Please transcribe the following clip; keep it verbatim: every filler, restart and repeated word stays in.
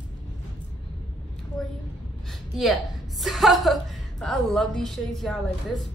Who are you? Yeah, so I love these shades, y'all. Like this.